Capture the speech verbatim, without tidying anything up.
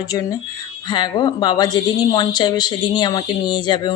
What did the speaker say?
জন্যে। হ্যাঁ গো, বাবা যেদিনই মন চাইবে সেদিনই আমাকে নিয়ে যাবে।